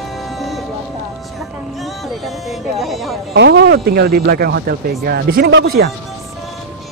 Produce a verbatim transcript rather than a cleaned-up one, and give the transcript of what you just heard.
Di belakang. Oh, tinggal di belakang Hotel Vega. Di sini bagus ya?